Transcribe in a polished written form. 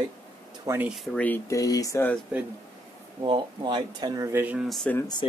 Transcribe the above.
23D, so there's been, what, like 10 revisions since the